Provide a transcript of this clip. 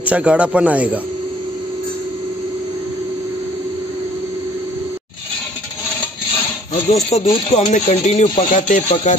अच्छा गाढ़ापन आएगा। और दोस्तों दूध को हमने कंटिन्यू पकाते पकाते।